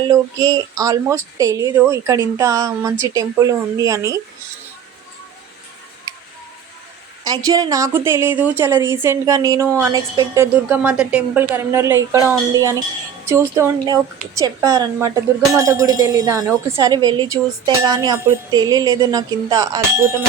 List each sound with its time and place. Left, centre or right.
0.1 s a woman's voice: centre
7.3 s a woman's voice: centre
13.2 s a woman's voice: centre